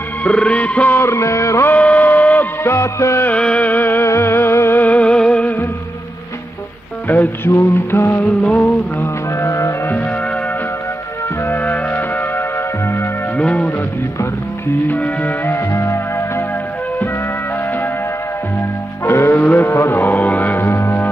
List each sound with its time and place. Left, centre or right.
0.2 s music: centre
0.9 s music: left
1.7 s music: left
2.7 s music: left
3.3 s music: centre
4.0 s music: left
4.7 s music: left
7.1 s music: left
8.2 s music: centre
9.0 s music: left
11.4 s music: left
14.9 s music: left
15.5 s music: left
19.0 s music: left